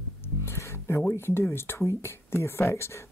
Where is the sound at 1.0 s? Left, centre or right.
Left.